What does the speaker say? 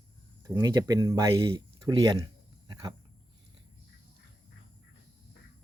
ถุงนี้จะเป็นใบทุเรียนนะครับ